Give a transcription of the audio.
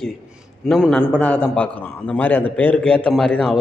இன்னமும் நண்பனாக தான் பார்க்குறோம். அந்த மாதிரி அந்த பேருக்கு ஏற்ற மாதிரி தான்.